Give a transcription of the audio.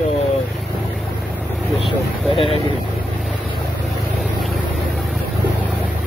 Che sofferti.